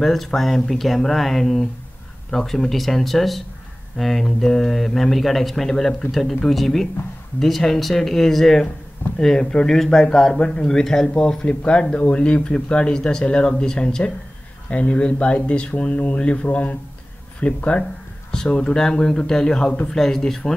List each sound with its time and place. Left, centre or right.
0.0 s speech: centre